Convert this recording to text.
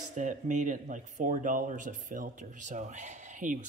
That made it like $4 a filter. So he was